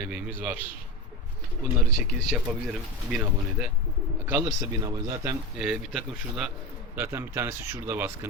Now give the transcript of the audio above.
Kelebeğimiz var. Bunları çekiliş yapabilirim 1000 abonede. Kalırsa 1000 abone. Zaten bir takım şurada. Zaten bir tanesi şurada baskın.